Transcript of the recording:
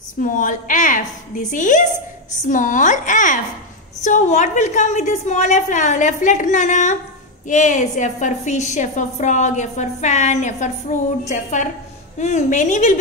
Small f. This is small f. So what will come with the small f, F letter, Nana? Yes, F for fish, F for frog, F for fan, F for fruits, F for many will be.